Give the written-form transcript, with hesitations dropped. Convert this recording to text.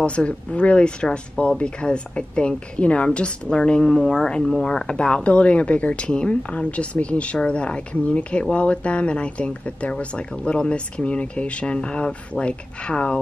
Also really stressful because I think, you know, I'm just learning more and more about building a bigger team. I'm just making sure that I communicate well with them. And I think that there was like a little miscommunication of like how